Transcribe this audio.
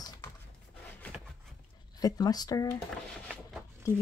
Fifth Muster.